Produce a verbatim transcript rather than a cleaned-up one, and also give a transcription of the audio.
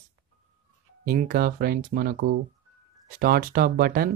ఇంకా ఫ్రెండ్స్ మనకు start stop button.